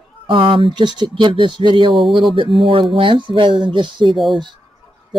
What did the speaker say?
Just to give this video a little bit more length rather than just see those.